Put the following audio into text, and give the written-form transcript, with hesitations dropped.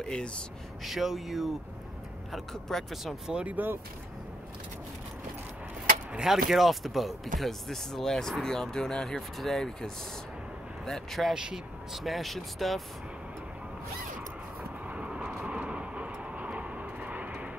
Is show you how to cook breakfast on FloteBote and how to get off the boat, because this is the last video I'm doing out here for today, because that trash heap smashing stuff.